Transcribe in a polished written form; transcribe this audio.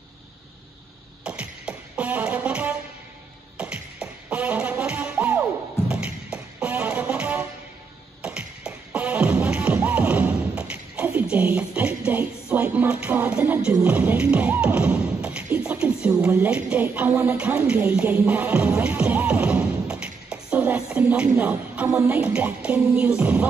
Every day is payday, swipe my card, then I do the nay. You talking to a lady, I want a Kanye, yeah, not a Ray J. So that's a no-no, I'ma make back and use the